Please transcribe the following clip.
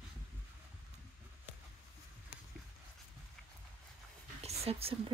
Kisab sa.